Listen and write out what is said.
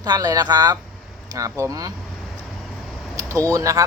ท่านเลยนะครับ ผม ทูนนะครับ